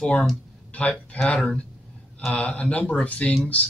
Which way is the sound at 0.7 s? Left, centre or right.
Left.